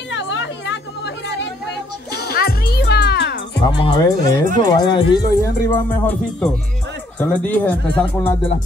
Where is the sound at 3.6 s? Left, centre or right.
Centre.